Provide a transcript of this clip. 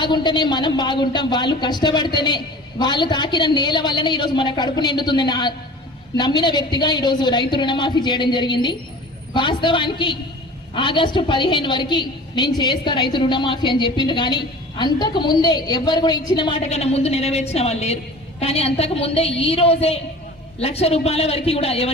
బాగుంటేనే మనం బాగుంటాం. వాళ్ళు కష్టపడితేనే, వాళ్ళు తాకిన నేల వల్లనే ఈరోజు మన కడుపు నిండుతుందని నమ్మిన వ్యక్తిగా ఈరోజు రైతు రుణమాఫీ చేయడం జరిగింది. వాస్తవానికి ఆగస్టు 15 వరకు నేను చేస్తా రైతు రుణమాఫీ అని చెప్పిండ్రు. కానీ అంతకు ముందే ఎవ్వరు కూడా ఇచ్చిన మాట కన్నా ముందు నెరవేర్చిన వాళ్ళు లేరు. కానీ అంతకు ముందే ఈ రోజే 1,00,000 రూపాయల వరకు కూడా ఎవరు.